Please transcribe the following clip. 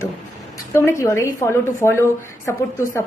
তোমরা কি বলো, এই follow to follow, support to support.